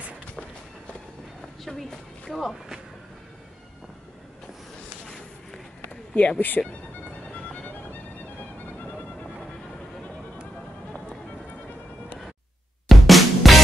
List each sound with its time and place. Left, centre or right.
1.6 s a woman's voice: centre
6.1 s speech: left
7.3 s music: left
12.8 s drum: centre